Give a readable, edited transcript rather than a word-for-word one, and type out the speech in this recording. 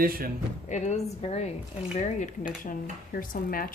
It is in very good condition. Here's some match.